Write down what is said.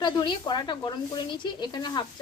ধরিয়ে কড়াটা গরম করে নিয়েছি। এখানে হাফ